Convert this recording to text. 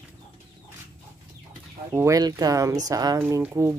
Welcome sa aming kubo.